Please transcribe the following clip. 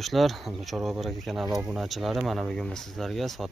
Do'stlar, Chorva Baraka kanali obunachilari, mana bugun biz sizlarga.